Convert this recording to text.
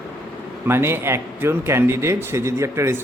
মানে একজন ক্যান্ডিডেট সে যদি একটা।